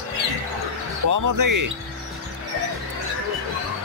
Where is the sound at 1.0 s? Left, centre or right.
Right.